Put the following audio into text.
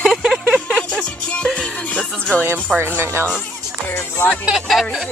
This is really important right now. We're vlogging everything.